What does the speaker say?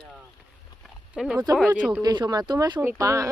Một chỗ chỗ cái số mà tôi mới số ba.